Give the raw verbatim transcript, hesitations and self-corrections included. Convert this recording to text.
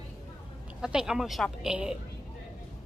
I think I'm gonna shop at.